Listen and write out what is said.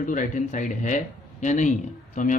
To right hand side है या नहीं है। तो हम यहाँ।